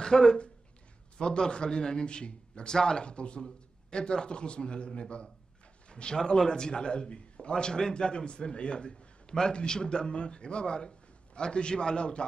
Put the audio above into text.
تأخرت. تفضل خلينا نمشي، لك ساعة لحتى وصلت، إمتى رح تخلص من هالقرنة بقى؟ مشان الله لا تزيد على قلبي، قال شهرين ثلاثة ونستلم العيادة، ما قلت لي شو بدها أمك؟ إيه ما بعرف، قالت لي جيب علاء وتعال.